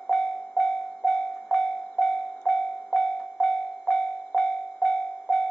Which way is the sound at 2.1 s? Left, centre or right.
Centre.